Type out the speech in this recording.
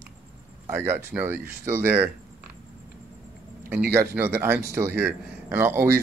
I got to know that you're still there, and you got to know that I'm still here, and I'll always